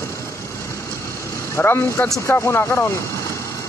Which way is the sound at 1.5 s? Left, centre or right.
Left.